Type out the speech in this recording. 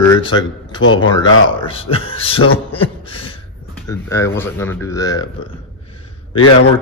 It's like $1,200. So I wasn't going to do that, but yeah, I worked.